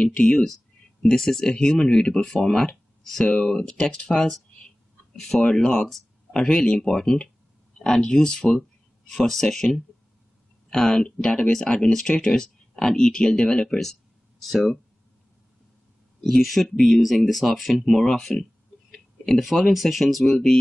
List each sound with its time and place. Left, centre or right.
0.0 s speech: left
1.0 s speech: centre
5.4 s speech: centre
16.3 s speech: centre
18.9 s a sound: centre
19.7 s speech: centre